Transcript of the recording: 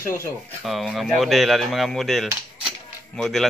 Suso. Oh, mga model, adi mga model. Model.